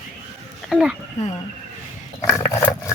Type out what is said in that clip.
হ্যাঁ।